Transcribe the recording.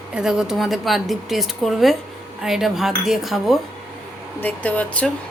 এ দেখো তোমাদের পারদীপ টেস্ট করবে, আর এটা ভাত দিয়ে খাবো, দেখতে পাচ্ছ।